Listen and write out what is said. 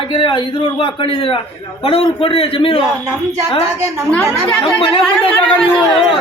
ಹಾಕಿರಿ, ಇದ್ರವರೆಗೂ ಹಾಕೊಂಡಿದ್ದೀರಾ. ಬಡವ್ರು ಕೊಡ್ರಿ ಜಮೀನು. ನಮ್ ಜಾಗದಾಗೆ ನಮ್ ನಮ್ಮ ಮನೆ ಮುಂದೆ ಜಾಗ ನೀವು.